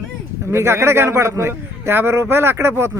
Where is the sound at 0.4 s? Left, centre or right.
Right.